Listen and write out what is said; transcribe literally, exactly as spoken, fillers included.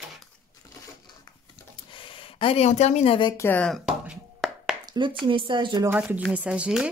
Allez, on termine avec euh, le petit message de l'oracle du messager.